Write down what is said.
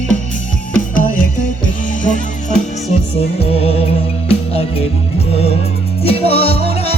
อ้ายเคยเป็นคนฮักโสดโสด อ้ายเคยเป็นผู้ที่บ่เอาหน้า